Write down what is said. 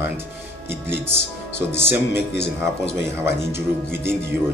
And it bleeds. So the same mechanism happens when you have an injury within the.